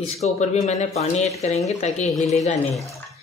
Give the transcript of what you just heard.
इसके ऊपर भी मैंने पानी ऐड करेंगे ताकि ये हिलेगा नहीं।